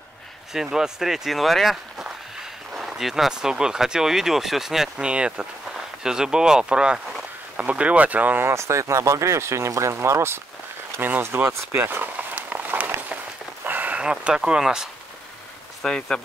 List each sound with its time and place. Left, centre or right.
0.5 s speech: centre
5.0 s speech: centre
8.5 s speech: right
11.0 s speech: right
11.2 s speech: right
12.2 s walk: right
13.7 s a sound: right
14.0 s speech: centre
15.8 s speech: centre